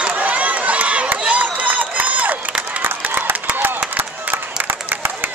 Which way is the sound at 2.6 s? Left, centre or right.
Right.